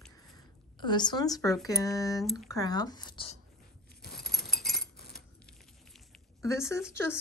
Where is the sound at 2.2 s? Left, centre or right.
Centre.